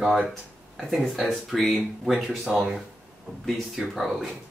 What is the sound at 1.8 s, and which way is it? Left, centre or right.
Speech, centre.